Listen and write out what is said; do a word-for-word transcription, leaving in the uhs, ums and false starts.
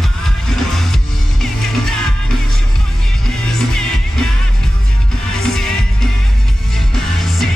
Никогда ничего не изменят.